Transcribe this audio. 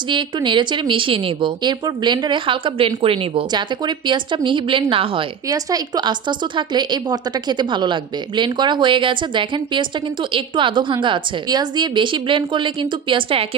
দিয়ে একটু নেড়েচেড়ে মিশিয়ে নিব। এরপর ব্লেন্ডারে হালকা ব্লেন্ড করে নিব, যাতে করে পেঁয়াজটা মিহি ব্লেন্ড না হয়। পেঁয়াজটা একটু আস্তে আস্তে থাকলে এই ভর্তাটা খেতে ভালো লাগবে। ব্লেন্ড করা হয়ে গেছে। দেখেন পেঁয়াজটা কিন্তু একটু আদো ভাঙ্গা আছে। পেঁয়াজ দিয়ে বেশি ব্লেন্ড করলে কিন্তু পেঁয়াজটা।